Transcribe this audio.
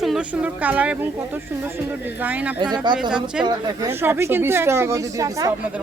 সুন্দর সুন্দর কালার এবং কত সুন্দর সুন্দর ডিজাইন আপনারা পেয়ে যাচ্ছেন। সবই কিন্তু 120 টাকা। আপনাদের।